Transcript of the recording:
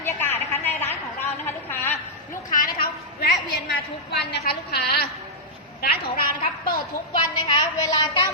รยากาศนะคะในร้านของเรานะคะ ลูกค้าลูกค้านะคะ แวะเวียนมาทุกวันนะคะ ลูกค้า ร้านของเรานะคะเปิดทุกวันนะคะ เวลา9